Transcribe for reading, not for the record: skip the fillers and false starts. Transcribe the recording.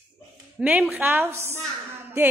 მე მყავს.